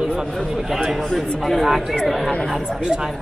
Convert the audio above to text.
Fun for me to get to work with some other actors that I haven't had as much time.